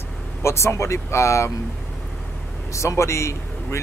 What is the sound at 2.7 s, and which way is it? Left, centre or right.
A man's voice, left.